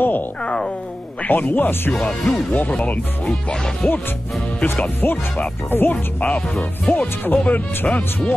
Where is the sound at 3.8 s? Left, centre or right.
Left.